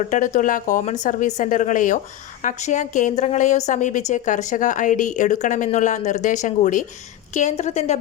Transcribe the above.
തൊട്ടടുത്തുള്ള common service സെന്ററുകളെയോ Akshaya കേന്ദ്രങ്ങളെയോ സമീപിച്ച് കർഷക ID എടുക്കണമെന്നുള്ള നിർദ്ദേശം കൂടി കേന്ദ്രത്തിന്റെ.